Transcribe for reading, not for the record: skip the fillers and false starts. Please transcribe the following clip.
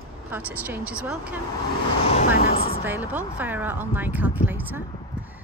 Part exchange is welcome. Finance is available via our online calculator.